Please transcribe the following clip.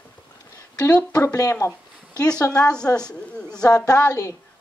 Kljub problemom, ki so nas zadali.